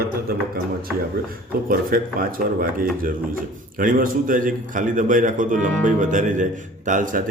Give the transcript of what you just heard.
તબક્કામાં છીએ આપણે, તો પરફેક્ટ 5 વાર વાગે એ જરૂરી છે. ઘણીવાર શું થાય છે કે ખાલી દબાઈ રાખો તો લંબાઈ વધારે જાય, તાલ સાથે.